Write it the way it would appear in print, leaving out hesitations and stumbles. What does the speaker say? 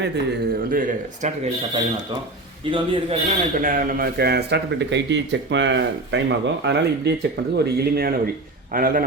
இது வந்து starter coil short ஆகுதுன்னு அர்த்தம். இது வந்து எதுக்காகனா, இப்போ நம்ம ஸ்டார்டர் பிளேட்டு கைட்டி செக் பண்ண டைம் ஆகும். அதனால் இப்படியே செக் பண்ணுறது ஒரு எளிமையான வழி. அதனால தான்.